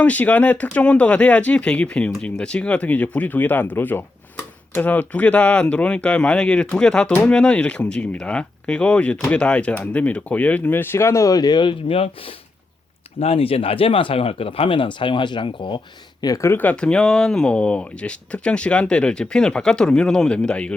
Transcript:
시간에 특정 온도가 돼야지 배기팬이 움직입니다. 지금 같은 경우 이제 불이 두 개 다 안 들어오죠. 그래서 두 개 다 안 들어오니까 만약에 두 개 다 들어오면은 이렇게 움직입니다. 그리고 이제 두 개 다 이제 안 되면 이렇고, 예를 들면 시간을 예를 들면 난 이제 낮에만 사용할 거다. 밤에는 사용하지 않고, 예, 그럴 것 같으면 뭐 이제 특정 시간대를 이제 핀을 바깥으로 밀어 놓으면 됩니다. 이걸.